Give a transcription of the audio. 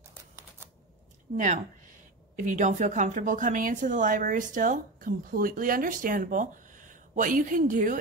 Now, if you don't feel comfortable coming into the library still, completely understandable. What you can do